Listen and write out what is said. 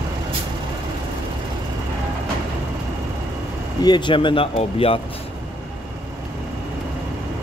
Jedziemy na obiad.